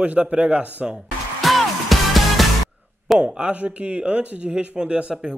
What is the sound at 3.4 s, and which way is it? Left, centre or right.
Speech, right.